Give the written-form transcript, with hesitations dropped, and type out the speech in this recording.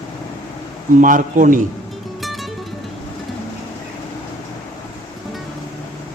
Marconi.